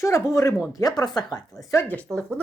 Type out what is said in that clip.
Вчора був ремонт, я просохатила. Сьогодні ж телефоную.